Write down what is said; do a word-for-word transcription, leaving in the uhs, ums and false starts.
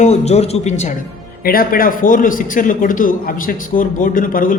జోరు చూపించాడు. ఎడాపెడా ఫోర్లు, సిక్సర్లు కొడుతూ అభిషేక్ స్కోర్ బోర్డును పరుగులు.